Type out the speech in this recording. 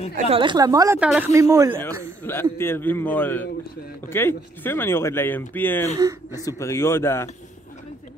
אתה הולך למול או אתה הולך ממול? אני הולך ל-TLV Mall, אוקיי? לפעמים אני יורד ל-AMPM, לסופר יודה.